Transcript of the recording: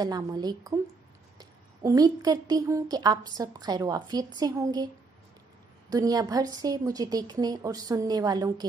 अस्सलाम वालेकुम। उम्मीद करती हूँ कि आप सब खैर आफ़ियत से होंगे। दुनिया भर से मुझे देखने और सुनने वालों के।